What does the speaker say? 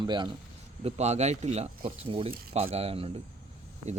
ഇത് പാകമായിട്ടില്ല, കുറച്ചും കൂടി പാകാകാനുണ്ട്. ഇത്.